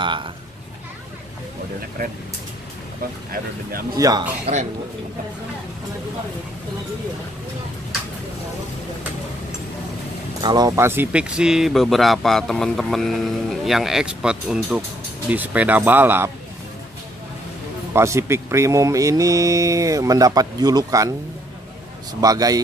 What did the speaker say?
Modelnya keren. Apa aerodinamis. Iya, keren. Kalau Pacific sih beberapa teman-teman yang expert untuk di sepeda balap, Pacific Primum ini mendapat julukan sebagai